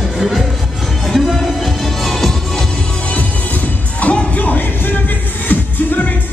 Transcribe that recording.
You ready? Are you ready? Clap your hands to the beat. To the beat.